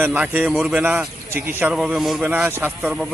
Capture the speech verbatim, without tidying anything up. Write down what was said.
না খেয়ে মরবে না, চিকিৎসার অভাবে মরবে না, স্বাস্থ্যের অভাবে।